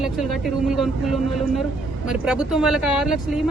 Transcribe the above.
లక్షలు కట్టి రూములు కొనుక్కున్న వాళ్ళు ఉన్నారు. మరి ప్రభుత్వం వాళ్ళకి 6 లక్షలు.